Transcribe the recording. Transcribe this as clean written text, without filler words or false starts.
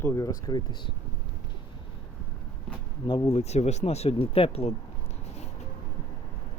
Готові розкритись. На вулиці весна, сьогодні тепло.